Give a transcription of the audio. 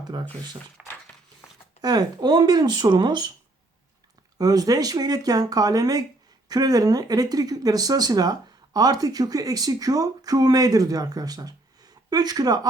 Arkadaşlar. Evet, 11. sorumuz. Özdeş ve iletken KLM kürelerinin elektrik yükleri sırasıyla artı QQ eksi Q QM'dir diyor arkadaşlar. 3 küre.